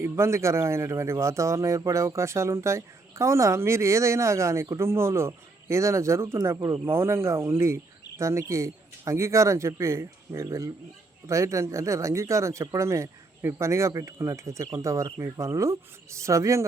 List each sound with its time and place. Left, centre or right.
0.0 s speech: right